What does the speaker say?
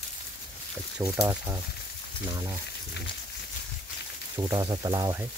एक छोटा सा नाला, छोटा सा तालाब है।